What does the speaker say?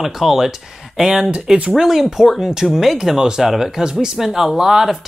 To call it. And it's really important to make the most out of it because we spend a lot of